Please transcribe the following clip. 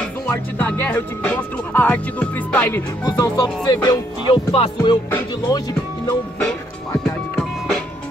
Um arte da guerra, eu te mostro a arte do freestyle. Cuzão, só pra você ver o que eu faço. Eu vim de longe e não vou pagar de café.